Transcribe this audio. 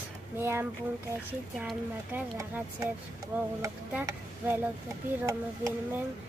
მე ამ ბუნკერში ძალიან მაგარ რაღაცეებს ვპოულობ და ველოდები, რომ ვინმემ.